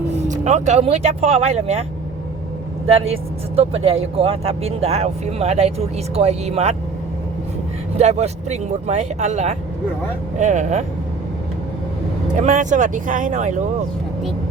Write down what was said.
เอาก็เอามือจับพ่อไว้ละแม่ Den is stoppade jag igår. Ta binda och filma. De tror i skoj i mat. De bara spring mot mig alla. Ja. เออเอ็มมาสวัสดีค่ะให้หน่อยลูก สวัสดี